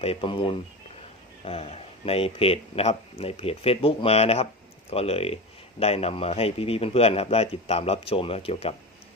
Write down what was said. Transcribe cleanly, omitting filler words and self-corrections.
ไปประมูล ในเพจนะครับในเพจ Facebook มานะครับ ก็เลยได้นำมาให้พี่ๆเพื่อนๆนะครับ ได้ติดตามรับชมนะเกี่ยวกับ